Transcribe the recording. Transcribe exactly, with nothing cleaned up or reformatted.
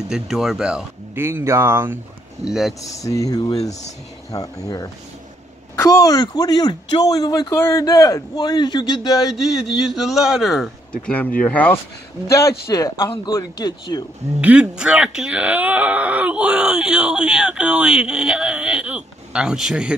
The doorbell. Ding dong. Let's see who is here. Clark, what are you doing with my clarinet? Where did you get the idea to use the ladder? To climb to your house? That's it. I'm going to get you. Get back here! Where are you going? Ouch, I hit.